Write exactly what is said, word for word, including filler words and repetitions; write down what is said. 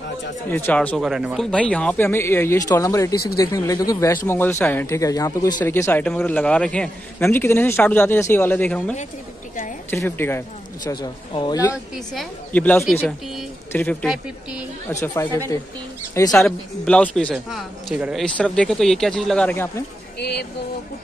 ये चार सौ का रहने वाला। तो भाई यहाँ पे हमें ये stall number eighty six देखने को मिले जो कि वेस्ट बंगाल से आए हैं, ठीक है। यहाँ पे कोई इस तरीके से आइटम वगैरह लगा रखे हैं। मैम जी कितने से स्टार्ट हो जाते हैं? जैसे ये वाला देख रहा हूँ मैं, थ्री फिफ्टी का है। थ्री फिफ्टी का है, अच्छा अच्छा। और ये ब्लाउज पीस है, ये ब्लाउज पीस है three fifty, five fifty, अच्छा फाइव फिफ्टी, ये सारे ब्लाउज पीस है, हाँ ठीक है। इस तरफ देखें तो ये क्या चीज़ लगा रखे हैं आपने? ये वो।